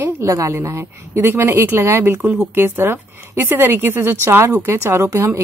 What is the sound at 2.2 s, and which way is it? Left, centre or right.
Speech, right.